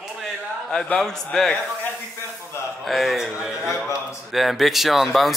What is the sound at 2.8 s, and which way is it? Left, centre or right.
Speech, centre.